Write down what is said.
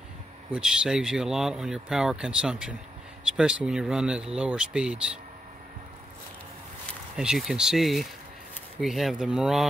which saves you a lot on your power consumption, especially when you run at lower speeds. As you can see, we have the